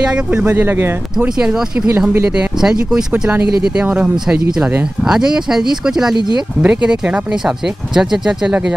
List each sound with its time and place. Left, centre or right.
0.1 s speech: centre
1.4 s speech: centre
3.1 s speech: right